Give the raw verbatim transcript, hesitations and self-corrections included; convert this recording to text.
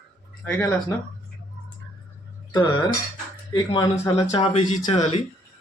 ऐकायलास ना? तर एक माणसाला चहा प्यायची इच्छा झाली.